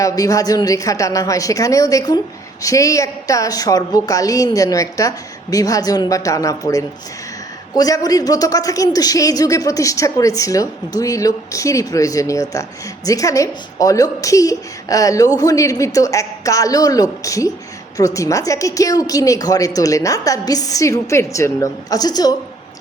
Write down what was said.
বিভাজন রেখা টানা হয়, সেখানেও দেখুন সেই একটা সর্বকালীন যেন একটা বিভাজন বা টানা পড়েন। কোজাগরীর ব্রতকথা কিন্তু সেই যুগে প্রতিষ্ঠা করেছিল দুই লক্ষ্মীরই প্রয়োজনীয়তা, যেখানে অলক্ষ্মী লৌহ নির্মিত এক কালো লক্ষ্মী প্রতিমা, যাকে কেউ কিনে ঘরে তোলে না তার বিশ্রী রূপের জন্য, অথচ